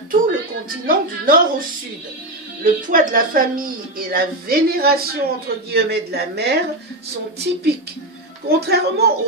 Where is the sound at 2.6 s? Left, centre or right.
Right.